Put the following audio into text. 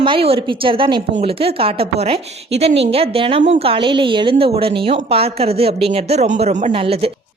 மாதிரி ஒரு பிக்சர் தான் நான் இப்போ உங்களுக்கு காட்ட போகிறேன். இதை நீங்கள் தினமும் காலையில் எழுந்த உடனேயும் பார்க்கறது அப்படிங்கிறது ரொம்ப ரொம்ப நல்லது.